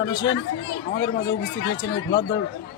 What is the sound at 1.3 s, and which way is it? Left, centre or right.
Speech, left.